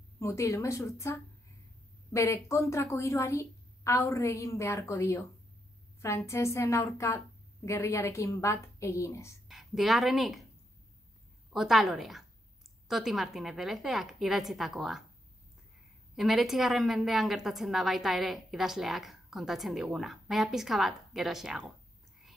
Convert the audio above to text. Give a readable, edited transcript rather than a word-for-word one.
Mutil umezurtza bere kontrako giroari aurre egin beharko dio, frantsesen aurka gerrillarekin bat eginez. Bigarrenik, Otalorea, Toti Martinez de Leceak idatzitakoa. 19. Mendean gertatzen da baita ere idazleak kontatzen diguna, baina pixka bat geroxeago.